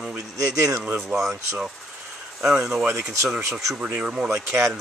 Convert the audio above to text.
Movie. They didn't live long, so I don't even know why they consider themselves trooper. They were more like cannon.